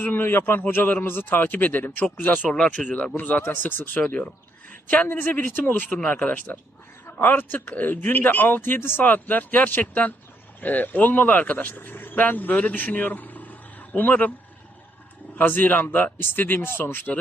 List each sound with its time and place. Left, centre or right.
0.0 s speech: left
2.5 s speech: centre
15.4 s speech: left